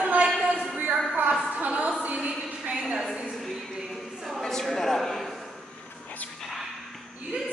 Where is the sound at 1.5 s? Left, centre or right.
Right.